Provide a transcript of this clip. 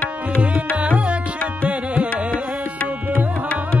की नक्श तेरे सुबहान।